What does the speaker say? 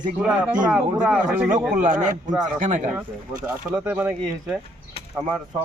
পুরা, পুরা, পুরা লোক করলাম, পুরা রোস্টিং হয়েছে। আচলতে মানে কি হৈছে, আমাৰ সব।